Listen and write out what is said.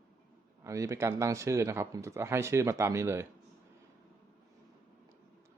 อันนี้เป็นการตั้งชื่อนะครับ ผมจะให้ชื่อมาตามนี้เลย